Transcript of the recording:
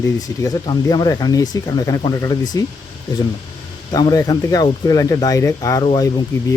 দিয়ে দিছি, ঠিক আছে। টান দিয়ে আমরা এখানে নিয়েছি, কারণ এখানে কন্ট্রাক্টরটা দিছি এই জন্য। তো আমরা এখান থেকে আউট করে লাইনটা ডাইরেক্ট আর ওয়াই এবং কি বি।